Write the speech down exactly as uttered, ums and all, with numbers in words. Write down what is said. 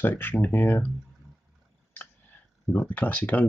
Section here. We've got the classic